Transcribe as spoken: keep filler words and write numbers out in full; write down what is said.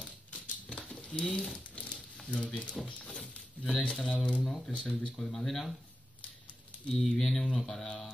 Y los discos. Yo ya he instalado uno, que es el disco de madera, y viene uno para